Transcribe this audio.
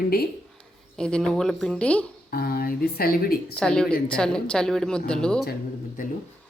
ఇది నువ్వుల పిండి. ఇది సలివిడి. చలివిడి ముద్దలు. చలివిడి ముద్దలు.